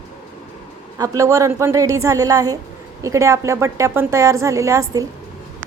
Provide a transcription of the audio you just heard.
आपलं वरण पण रेडी झालेलं आहे. इकडे आपल्या बट्ट्या पण तयार झालेल्या असतील.